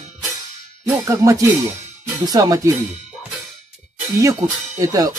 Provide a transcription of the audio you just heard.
Ну, как материя, душа материи. И Ийэ кут – это.